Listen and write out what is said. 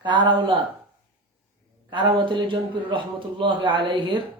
কার আওলাদ? কারামত আলী জৌনপুর রহমতুল্লাহ আলাইহির।